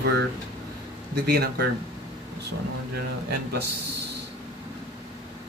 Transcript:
Over degree ng curve. So, ano general n plus.